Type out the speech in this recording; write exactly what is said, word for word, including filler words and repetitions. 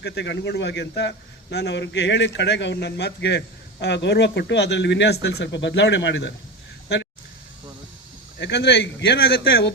ಅವಶ್ಯಕತೆಗೆ ಅನುಗುಣವಾಗಿ ಅಂತ ನಾನು ಅವ್ರಿಗೆ ಹೇಳಿ ಕಡೆಗೆ ಅವ್ರು ನನ್ನ ಮಾತಿಗೆ ಆ, ಗೌರವ ಕೊಟ್ಟು ಅದರಲ್ಲಿ ವಿನ್ಯಾಸದಲ್ಲಿ ಸ್ವಲ್ಪ ಬದಲಾವಣೆ ಮಾಡಿದ್ದಾರೆ. ನಾನು ಯಾಕಂದರೆ ಏನಾಗುತ್ತೆ.